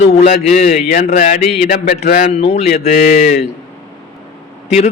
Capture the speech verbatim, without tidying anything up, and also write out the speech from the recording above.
உலகு என்ற அடி இடம்பெற்ற நூல் எது? திரு.